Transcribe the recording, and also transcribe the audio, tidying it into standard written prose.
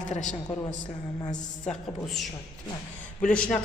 Yaltirashini ko'ryapsizlarmi? Mazza qilib o'sishyapti. Bular shunaqa.